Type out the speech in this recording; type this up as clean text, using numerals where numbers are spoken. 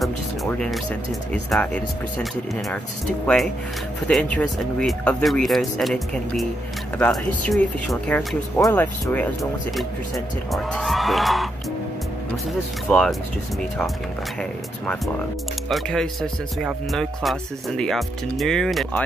From just an ordinary sentence is that it is presented in an artistic way for the interest of the readers, and it can be about history, fictional characters, or life story as long as it is presented artistically. Most of this vlog is just me talking, but hey, it's my vlog. Okay, so since we have no classes in the afternoon, I